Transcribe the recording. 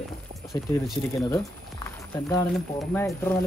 Set ചെയ്ത് വെച്ചിരിക്കുന്നത്. എന്താണെങ്കിലും പുറമെ ഇത്ര നല്ല